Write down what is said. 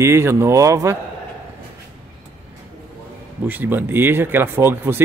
Bandeja nova. Bucha de bandeja, aquela folga que você